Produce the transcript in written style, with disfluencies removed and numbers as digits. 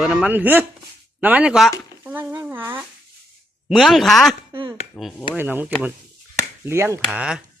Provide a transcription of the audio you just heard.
น้ำมันเฮ้ยน้ำมันนี่กว่า น้ำมันเมืองผา เมืองผา อืม โอ้ยน้องจะมันเลี้ยงผา